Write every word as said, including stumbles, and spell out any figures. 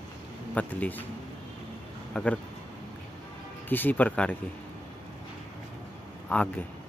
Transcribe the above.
पतली सी। अगर किसी प्रकार की आगे।